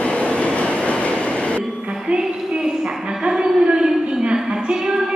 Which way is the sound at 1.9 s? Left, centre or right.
Centre.